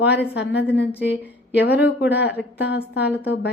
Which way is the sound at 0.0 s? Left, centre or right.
Left.